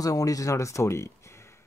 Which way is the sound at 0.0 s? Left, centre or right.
Left.